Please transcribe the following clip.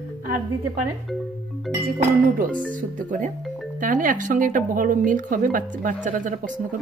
আর দিতে পারেন যে কোনো নুডলস শুদ্ধ করে, তাহলে একসঙ্গে একটা ভালো মিল্ক হবে, বাচ্চারা যারা পছন্দ করবে।